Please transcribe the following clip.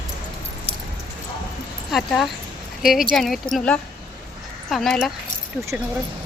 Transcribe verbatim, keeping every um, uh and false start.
आता हे जान्हवी तनुला आणायला ट्युशनवरून.